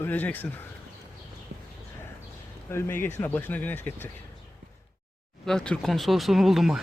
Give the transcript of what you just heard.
Öleceksin. Ölmeye geçsin de başına güneş geçecek. Daha Türk konsolosluğunu buldum bak.